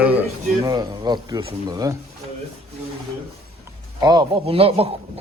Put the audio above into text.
Bunları katlıyorsun böyle. Evet, bu güzel. Aa bak bunlar bak.